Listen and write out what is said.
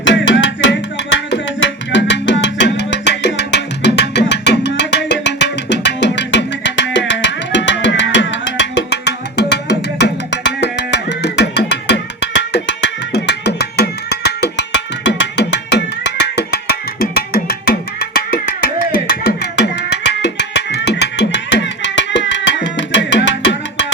சேர்த்த பணத்தை சிக்கனமா செலவு செய்ய பக்குவமா அம்மா கையில கொடுத்து போடு சின்ன கண்ணே. 600 ஆக்குவாங்க செல்ல கண்ணே.